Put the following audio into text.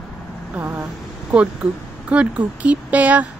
Kurkku kipeä.